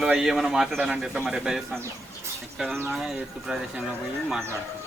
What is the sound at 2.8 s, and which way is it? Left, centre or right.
Speech, centre.